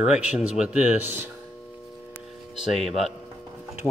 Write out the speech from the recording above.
Directions with this say about